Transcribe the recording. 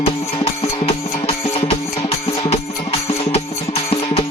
(no speech)